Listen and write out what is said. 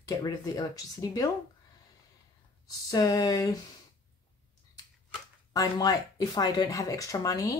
get rid of the electricity bill. So I might, if I don't have extra money,